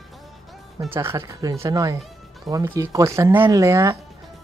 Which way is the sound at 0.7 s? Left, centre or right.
Centre.